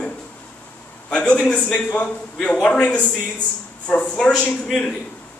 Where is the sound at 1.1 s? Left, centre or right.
Centre.